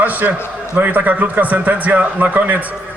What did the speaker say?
No i taka krótka sentencja na koniec.